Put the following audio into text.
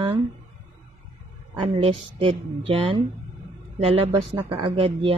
Unlisted dyan. Lalabas na kaagad yan.